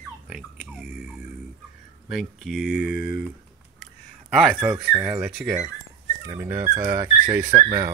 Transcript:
Thank you. Thank you. All right, folks, I'll let you go. Let me know if I can show you something else.